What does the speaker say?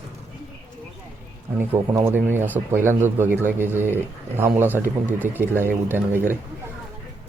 आणि कोकणामध्ये मी असं पहिल्यांदाच बघितलं की जे लहान मुलांसाठी पण तिथे केलं आहे उद्यान वगैरे.